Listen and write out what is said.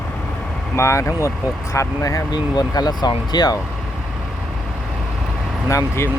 มาทั้งหมด 6 คันนะฮะวิ่งวนคันละ2เที่ยว นำทีม